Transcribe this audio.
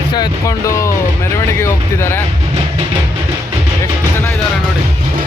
ಎತ್ಕೊಂಡು ಮೆರವಣಿಗೆ ಹೋಗ್ತಿದ್ದಾರೆ. ಎಷ್ಟು ಜನ ಇದ್ದಾರೆ ನೋಡಿ.